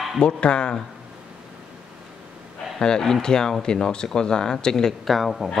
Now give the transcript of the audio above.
Botta hay là Intel thì nó sẽ có giá chênh lệch cao khoảng.